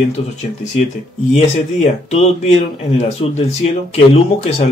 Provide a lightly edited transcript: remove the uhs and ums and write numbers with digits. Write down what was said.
1987, y ese día todos vieron en el azul del cielo que el humo que